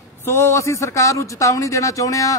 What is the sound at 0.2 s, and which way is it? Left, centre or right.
A man's voice, left.